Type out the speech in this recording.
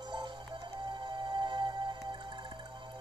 (no speech)